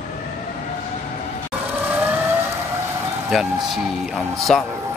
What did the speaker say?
Yan si Ansar.